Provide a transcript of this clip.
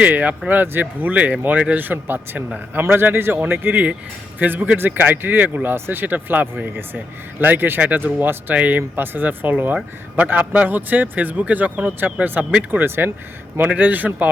আপনারা যে ভুলে মনিটাইজেশন পাচ্ছেন না, আমরা জানি যে অনেকেরই ফেসবুকের যে ক্রাইটেরিয়াগুলো আছে সেটা ফ্লাপ হয়ে গেছে, like 60,000 watch time, 5,000 follower, but আপনার হচ্ছে ফেসবুকে যখন হচ্ছে আপনার সাবমিট করেছেন মনিটাইজেশন।